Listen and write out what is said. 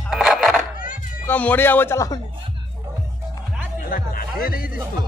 মরে যাবো, চালাও।